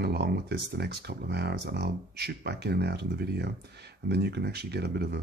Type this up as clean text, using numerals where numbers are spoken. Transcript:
Along with this the next couple of hours, and I'll shoot back in and out in the video, and then you can actually get a bit of a